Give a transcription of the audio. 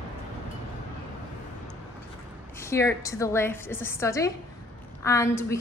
Here to the left is a study, and we